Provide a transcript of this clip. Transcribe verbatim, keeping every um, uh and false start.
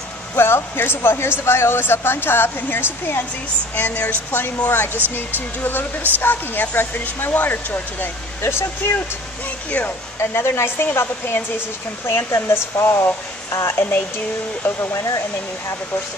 Well, here's well, here's the violas up on top, and here's the pansies, and there's plenty more. I just need to do a little bit of stocking after I finish my water chore today. They're so cute. Thank you. Another nice thing about the pansies is you can plant them this fall, uh, and they do overwinter, and then you have a burst of